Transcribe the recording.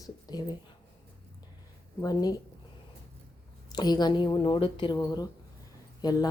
ಬನ್ನಿ, ಈಗ ನೀವು ನೋಡುತ್ತಿರುವವರು ಎಲ್ಲ.